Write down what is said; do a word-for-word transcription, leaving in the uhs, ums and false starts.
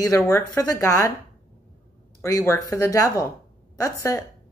Either work for the God or you work for the devil. That's it.